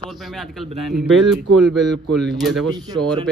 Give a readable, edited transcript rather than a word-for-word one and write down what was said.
100 रुपये में आजकल बनाने नहीं मिलती। बिल्कुल बिल्कुल, ये देखो 100 रुपये।